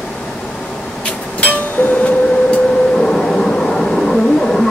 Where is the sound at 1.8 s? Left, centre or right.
Left.